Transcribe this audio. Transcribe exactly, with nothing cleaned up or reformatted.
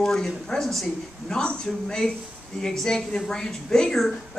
In the presidency, not to make the executive branch bigger, but